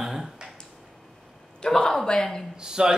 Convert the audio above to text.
Coba kamu bayangin. Soalnya.